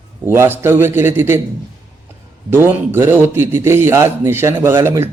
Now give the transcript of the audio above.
वास्तव्य केले. तिथे दोन घरं होती, तिथेही आज निशाणे बघायला मिळते.